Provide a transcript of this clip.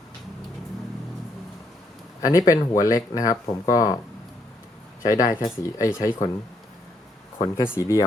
อันนี้เป็นหัวเล็กนะครับ ผมก็ ใช้ได้แค่สีใช้ขนแค่สีเดียว